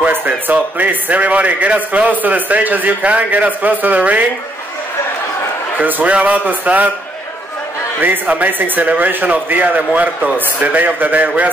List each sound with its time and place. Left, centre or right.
0.0 s a sound: right
0.5 s a man's voice: right
5.8 s a man's voice: right
8.0 s a man's voice: right